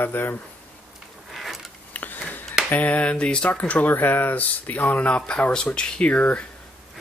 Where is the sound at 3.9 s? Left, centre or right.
Left.